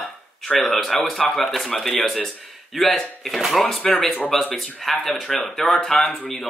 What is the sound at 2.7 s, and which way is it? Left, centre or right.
Speech, centre.